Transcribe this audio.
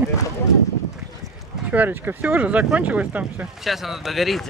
Чваречка, все уже закончилось там все? Сейчас оно догорит.